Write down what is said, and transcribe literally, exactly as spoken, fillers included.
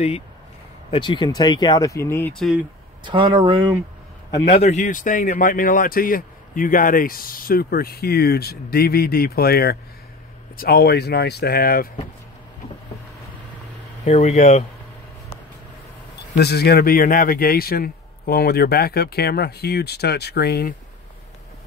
Seat that you can take out if you need to. Ton of room. Another huge thing that might mean a lot to you, you got a super huge D V D player. It's always nice to have. Here we go. This is gonna be your navigation along with your backup camera, huge touchscreen.